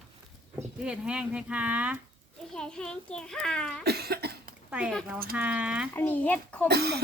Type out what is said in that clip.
คือเห็ดแห้งแท้คะ เห็ดแห้งเกียค่ะ แตกแล้วฮะ อันนี้เฮ็ดคมบ่